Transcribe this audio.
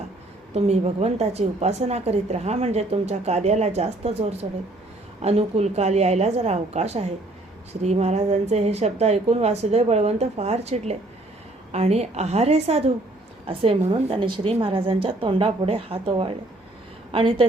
तुम्ही भगवंताची उपासना करीत राहा, म्हणजे तुमच्या कार्याला जास्त जोर चढेल. अनुकूल काल यायला जरा अवकाश आहे. श्री महाराजांचे हे शब्द ऐकून वासुदेव बळवंत फार चिडले आणि आहारे साधू असे म्हणून त्याने श्री महाराजांच्या तोंडापुढे हात ओवाळले आणि ते.